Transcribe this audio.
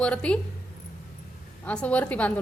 वरती असं वरती बांधून.